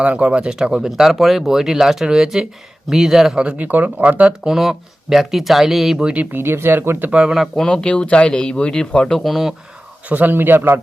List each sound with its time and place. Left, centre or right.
0.0 s speech: centre
3.3 s speech: centre
4.5 s speech: centre
6.3 s speech: right
7.1 s speech: centre
7.3 s speech: centre
7.6 s speech: centre
10.1 s a man's voice: right